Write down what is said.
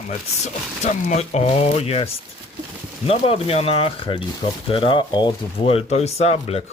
Co tam O, jest! Nowa odmiana helikoptera od WL Toysa Black.